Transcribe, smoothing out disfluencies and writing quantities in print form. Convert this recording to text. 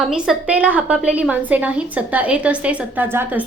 आम्ही सत्तेला हपापलेली माणसे नाहीत. सत्ता येत असते, सत्ता जात असते.